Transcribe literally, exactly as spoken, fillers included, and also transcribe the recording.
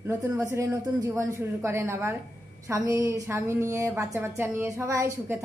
নতুন বছরে নতুন জীবন শুরু করেন, আবার স্বামী স্বামী নিয়ে বাচ্চা বাচ্চা নিয়ে সবাই সুখে।